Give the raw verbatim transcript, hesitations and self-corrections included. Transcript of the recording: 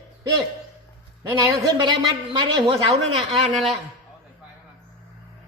พี่ ไหนๆก็ขึ้นไปแล้วมัดมัดไว้หัวเสานั่นน่ะอ่านั่นแหละ